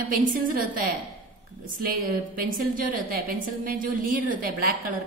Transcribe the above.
Pencil रहता है, pencil जो रहता है, पेंसिल में जो लीड रहता है ब्लैक कलर।